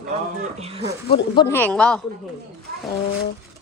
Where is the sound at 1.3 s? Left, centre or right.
Centre.